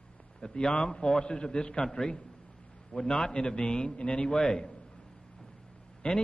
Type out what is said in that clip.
That the armed forces of this country would not intervene in any way. Any